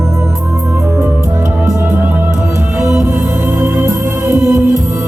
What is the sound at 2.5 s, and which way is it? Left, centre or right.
Music, right.